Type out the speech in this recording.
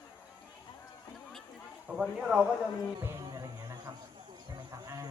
วันนี้เราก็จะมี เป็นอะไรอย่างเงี้ยนะครับใช่ไหมครับ